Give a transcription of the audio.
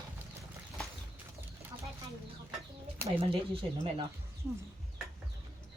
เขาไปปั่นเขาไปกิน ใบมันเละเฉยๆนะแม่เนาะ อืม